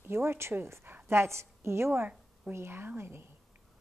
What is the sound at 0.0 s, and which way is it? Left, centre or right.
A woman's voice, right.